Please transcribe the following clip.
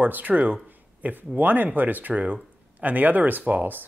It's true if one input is true and the other is false.